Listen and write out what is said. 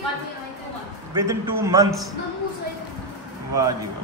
Within 2 months. واہ جی واہ۔